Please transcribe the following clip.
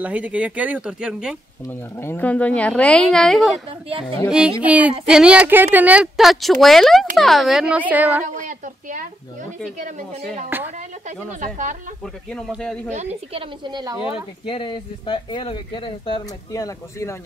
La gente que ¿qué dijo? ¿Tortilla con quién? Con Doña Reina. Con Doña Reina, dijo. Y tenía que tener tachuelas, a ver, no sé, va. Voy a tortear. Yo ni siquiera mencioné la hora, él lo está diciendo la Carla. Porque aquí nomás ella dijo. Yo ni siquiera mencioné la hora. Ella lo que quiere es estar metida en la cocina, doña.